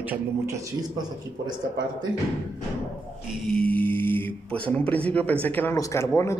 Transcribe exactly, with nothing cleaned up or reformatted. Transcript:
Echando muchas chispas aquí por esta parte. Y pues en un principio pensé que eran los carbones.